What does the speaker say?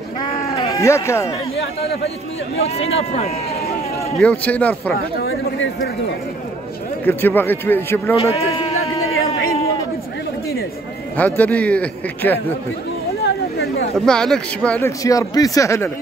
ياك. عطانا في 190 الف فرانك. 190 الف فرانك. ما قدرناش نفردوها. قلتي باغي تبيع جبله ولا؟ لا، قلنا لي 40، هو ما قلتش ما قديناش. هذا اللي كان. لا لا لا. ما عليكش ما عليكش، يا ربي يسهل لك.